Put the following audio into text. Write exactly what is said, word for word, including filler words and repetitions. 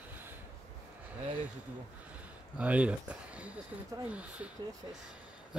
Allez, c'est tout bon. Allez. Oui, parce que maintenant, il nous fait que la fesse.